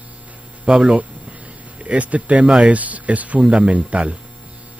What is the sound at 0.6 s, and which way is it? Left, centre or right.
Speech, right.